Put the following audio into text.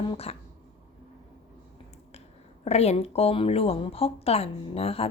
ค่ะ เหรียญกลมหลวงพ่อกลั่นนะคะ